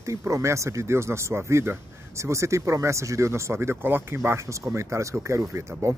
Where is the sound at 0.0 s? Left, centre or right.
Right.